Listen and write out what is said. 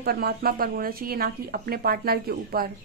परमात्मा पर होना चाहिए, ना कि अपने पार्टनर के ऊपर।